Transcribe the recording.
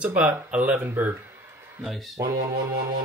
It's about 11 bird. Nice. 1 1 1 1 1.